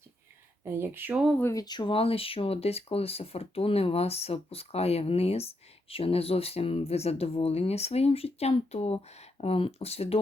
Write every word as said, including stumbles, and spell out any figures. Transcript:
Якщо ви відчували, що десь колесо фортуни вас опускає вниз, що не зовсім ви задоволені своїм життям, то усвідомлюйте,